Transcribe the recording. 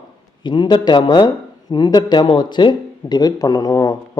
இந்த டேர்மை இந்த டேர்மை வச்சு டிவைட் பண்ணணும்.